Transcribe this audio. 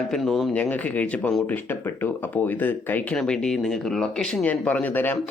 താല്പര്യം തോന്നും. ഞങ്ങൾക്ക് കഴിച്ചപ്പോൾ അങ്ങോട്ട് ഇഷ്ടപ്പെട്ടു. അപ്പോൾ ഇത് കഴിക്കാൻ വേണ്ടി നിങ്ങൾക്ക് ലൊക്കേഷൻ ഞാൻ പറഞ്ഞു തരാം.